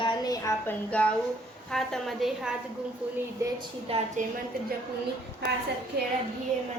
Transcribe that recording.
गाणे आपण गाऊ, हातामध्ये हात गुंफुनी, देशहिताचे मंत्र जपुनी, हसत खेळत ध्येय.